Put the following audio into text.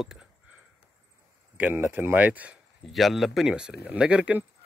ገነትን ማየት ያለብን ይመስለኛል። ነገር ግን